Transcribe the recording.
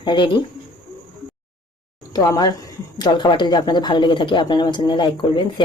Ready. তো আমার জলখাবারটা যদি আপনাদের ভালো লেগে থাকে, আপনারা আমার চ্যানেলে লাইক করবেন।